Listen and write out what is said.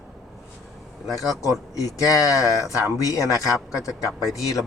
แล้วก็กดอีกแค่ 3 วินะครับ ก็จะกลับไปที่ระ